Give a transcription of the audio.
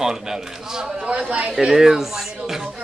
On it nowadays. It is.